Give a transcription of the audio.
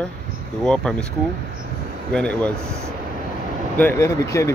The War Primary School, when it was, then later became the